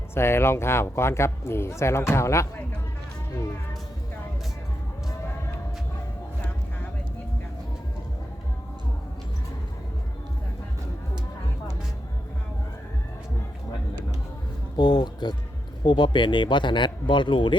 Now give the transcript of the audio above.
ใส่รองเท้าก่อนครับ นี่ใส่รองเท้าละ ปูก็ผู้บ่เป็นนี่บ่ถนัดบ่รู้เด้